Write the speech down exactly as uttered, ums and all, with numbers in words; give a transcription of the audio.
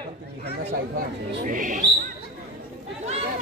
তিনি খন নে চাৰিখন আছে।